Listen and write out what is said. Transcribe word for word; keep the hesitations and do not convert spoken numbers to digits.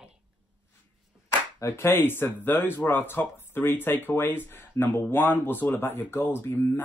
Okay, so those were our top three takeaways. Number one was all about your goals, be